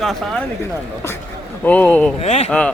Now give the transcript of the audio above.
ആ സാധനം നിൽക്കുന്നുണ്ടോ? ഓ. ആ.